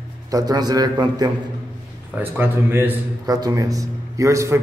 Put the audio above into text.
Tá tornozeleira há quanto tempo? Faz 4 meses. 4 meses. E hoje foi